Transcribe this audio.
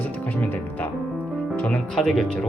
선택하시면 됩니다. 저는 카드 결제로.